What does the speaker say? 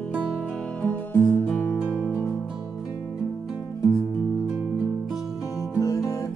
(no speech)